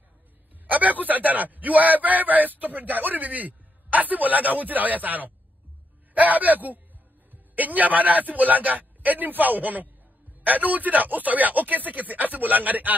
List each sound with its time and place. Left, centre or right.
0.7 s a man's voice: right